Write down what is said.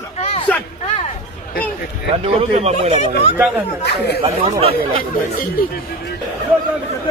Jacques. Bandeko mpe bamwela bango. Bandeko no bamwela.